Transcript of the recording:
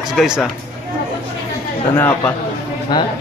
Guys ah. Tana pa. Ha?